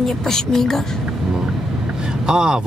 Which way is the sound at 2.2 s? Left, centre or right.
Centre.